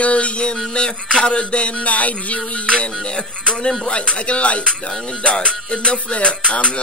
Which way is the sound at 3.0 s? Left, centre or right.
Left.